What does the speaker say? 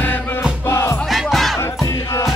Même pas.